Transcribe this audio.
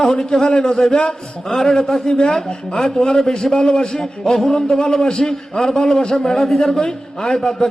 হনিক্কা ফেলাই ন যাইবা, আঁর এডে থাকিবা, আঁই তোঁয়ারে বেশি ভালোবাসি, অফুরন্ত ভালোবাসি, আঁর ভালোবাসা মেডা দি যার গই, আঁই বাদ বাকি।